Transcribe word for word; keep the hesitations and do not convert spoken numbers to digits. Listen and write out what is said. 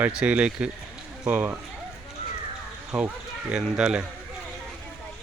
കാഴ്ചയിലേക്ക് പോവാം. ഹൗ, എന്താല്ലേ.